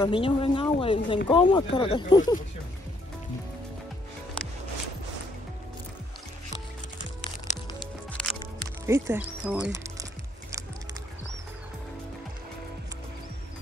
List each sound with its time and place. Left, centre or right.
0.0 s speech: centre
7.5 s music: left
8.1 s music: centre
8.8 s speech: centre